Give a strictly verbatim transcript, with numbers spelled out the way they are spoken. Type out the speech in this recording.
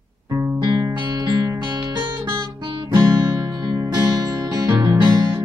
(no speech)